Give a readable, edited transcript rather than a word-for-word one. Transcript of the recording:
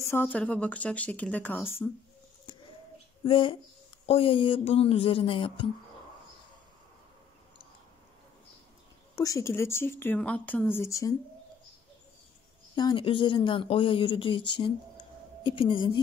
Sağ tarafa bakacak şekilde kalsın. Ve oyayı bunun üzerine yapın. Bu şekilde çift düğüm attığınız için, yani üzerinden oya yürüdüğü için ipinizin